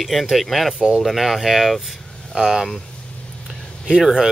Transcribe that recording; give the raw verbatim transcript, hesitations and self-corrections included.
Intake manifold, I now have um, heater hose.